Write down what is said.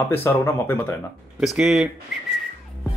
पे सर हो ना वहाँ पे मत रहना। इसके।